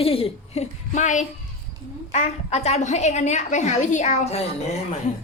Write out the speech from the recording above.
ไม่ อ่ะอาจารย์บอกให้เองอันเนี้ยไปหาวิธีเอา ใช่อันนี้ให้ใหม่